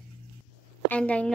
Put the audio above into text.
And I